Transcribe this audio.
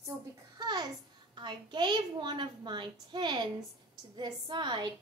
So because I gave one of my tens to this side,